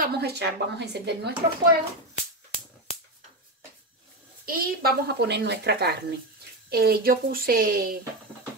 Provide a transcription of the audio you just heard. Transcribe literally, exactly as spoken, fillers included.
Vamos a echar, vamos a encender nuestro fuego y vamos a poner nuestra carne. Eh, yo puse